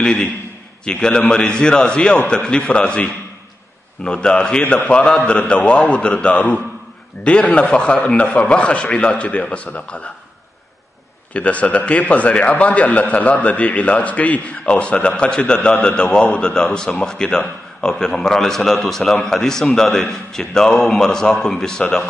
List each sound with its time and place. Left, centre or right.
0.0 s a man's voice: centre
11.3 s a man's voice: left